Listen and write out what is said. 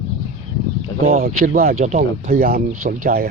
ก็คิดว่าจะต้องพยายามสนใจ